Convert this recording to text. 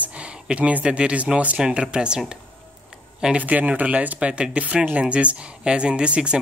it means that there is no cylinder present. And if they are neutralized by the different lenses, as in this example.